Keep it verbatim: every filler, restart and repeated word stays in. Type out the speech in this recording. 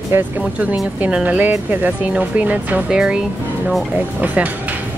Ya ves que muchos niños tienen alergias y así, no peanuts, no dairy, no eggs, o sea.